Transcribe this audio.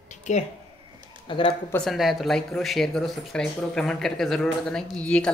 ठीक है, अगर आपको पसंद आया तो लाइक करो, शेयर करो, सब्सक्राइब करो, कमेंट करके ज़रूर बताना कि ये।